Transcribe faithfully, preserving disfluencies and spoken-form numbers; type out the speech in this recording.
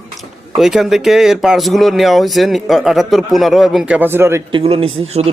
তো এখান থেকে এর পার্টসগুলো নেওয়া হয়েছে আটাত্তর পনেরো এবং ক্যাপাসিটর একটিগুলো নিছি শুধু।